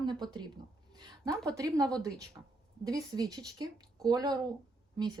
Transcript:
Не потрібно. Нам потрібна водичка, дві свічечки кольору місяця.